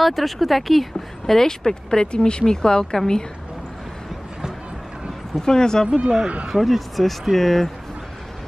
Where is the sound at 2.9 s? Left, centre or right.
Centre.